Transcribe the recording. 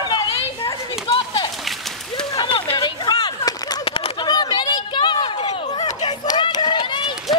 Maddie, you got this. Come on, Maddie, run. Come on, Maddie, go. Run, Maddie.